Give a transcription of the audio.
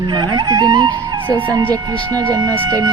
ಮಾಡ್ತಿದ್ದೀನಿ. ಸೊ ಸಂಜೆ ಕೃಷ್ಣ ಜನ್ಮಾಷ್ಟಮಿ.